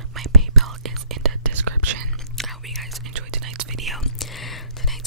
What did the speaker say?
My PayPal is in the description. I hope you guys enjoyed tonight's video. Tonight's